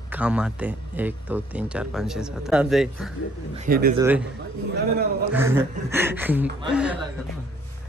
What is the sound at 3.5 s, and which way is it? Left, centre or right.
Speech, right.